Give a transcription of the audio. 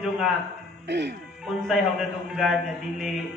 Nga unsay hawdadunggan nga dili.